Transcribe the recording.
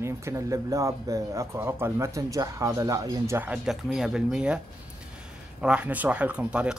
يمكن اللبلاب اكو عقل ما تنجح، هذا لا ينجح عندك 100%. راح نشرح لكم طريقة.